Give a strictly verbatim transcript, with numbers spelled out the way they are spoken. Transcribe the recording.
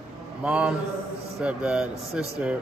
Mom, stepdad, sister.